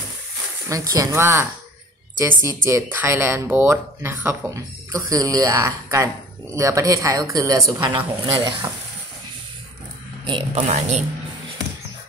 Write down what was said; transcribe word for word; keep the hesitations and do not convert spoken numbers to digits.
มันเขียนว่า เจ ซี เจ็ด Thailand Boat นะครับผม ก็คือเรือการเรือประเทศไทยก็คือเรือสุพรรณหงส์นั่นแหละครับ นี่ประมาณนี้